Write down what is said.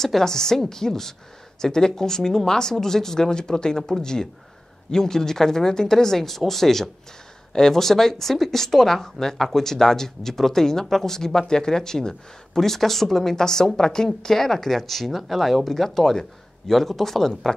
Você pesasse 100 quilos, você teria que consumir no máximo 200 gramas de proteína por dia. E 1 quilo de carne vermelha tem 300, ou seja, você vai sempre estourar, né, a quantidade de proteína para conseguir bater a creatina. Por isso que a suplementação, para quem quer a creatina, ela é obrigatória. E olha o que eu estou falando, para